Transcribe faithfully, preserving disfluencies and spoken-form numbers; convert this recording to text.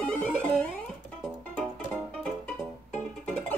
(no speech)